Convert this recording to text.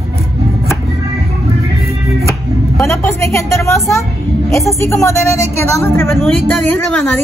Bueno, pues mi gente hermosa, es así como debe de quedar nuestra verdurita bien rebanadita.